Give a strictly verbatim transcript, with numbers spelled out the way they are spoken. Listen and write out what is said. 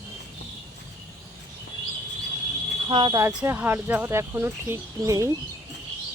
হাট আছে, হাট যাওয়ার এখনও ঠিক নেই।